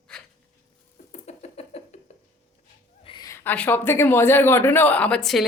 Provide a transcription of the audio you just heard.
আর সব থেকে মজার ঘটনা, আমার ছেলে।